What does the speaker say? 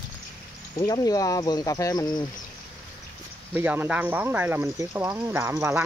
Cũng giống như vườn cà phê mình bây giờ mình đang bón đây là mình chỉ có bón đạm và lăng.